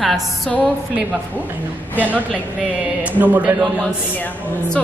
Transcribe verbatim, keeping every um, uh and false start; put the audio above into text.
Are so flavorful. I know. They're not like the the Normal red onions. normal, Yeah. So.